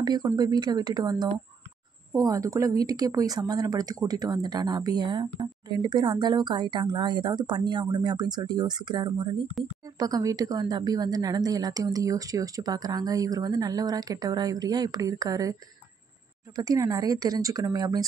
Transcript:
அபியை கொண்டு போய் வீட்டில் விட்டுட்டு வந்தோம். ஓ, அதுக்குள்ளே வீட்டுக்கே போய் சமாதானப்படுத்தி கூட்டிகிட்டு வந்துட்டானா அபியை? ரெண்டு பேரும் அந்த அளவுக்கு ஆயிட்டாங்களா, ஏதாவது பண்ணி ஆகணுமே அப்படின்னு சொல்லிட்டு யோசிக்கிறாரு முரளி. பக்கம் வீட்டுக்கு வந்த அபி வந்து நடந்து எல்லாத்தையும் வந்து யோசிச்சு யோசிச்சு பார்க்குறாங்க. இவர் வந்து நல்லவரா கெட்டவரா, இவர் ஏன் இப்படி இருக்காரு, இவரை பற்றி நான் நிறைய தெரிஞ்சுக்கணுமே அப்படின்னு.